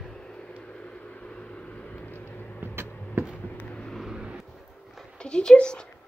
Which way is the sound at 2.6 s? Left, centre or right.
Right.